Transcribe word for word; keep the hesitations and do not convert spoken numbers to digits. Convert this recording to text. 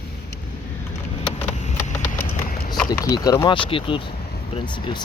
Ось такі кармашки тут, в принципі, все.